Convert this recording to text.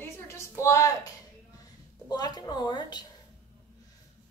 These are just black, the black and orange.